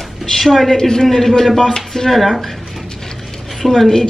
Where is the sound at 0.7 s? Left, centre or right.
Centre.